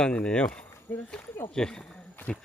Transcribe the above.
아니네요. 내가 스틱이 없어. 예.